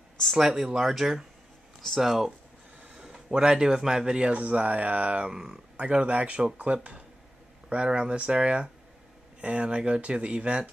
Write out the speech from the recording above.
Slightly larger. So what I do with my videos is I go to the actual clip right around this area, and I go to the event.